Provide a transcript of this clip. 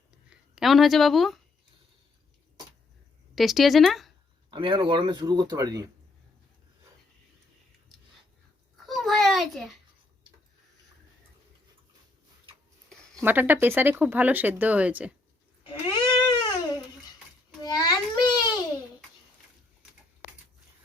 কেমন হয়েছে বাবু? টেস্টি হয়েছে না? আমি এখনো গরমে শুরু করতে পারিনি। খুব ভালো হয়েছে। মাটনটা প্রেসারে খুব ভালো সেদ্ধ হয়েছে। ইয়াম্মি।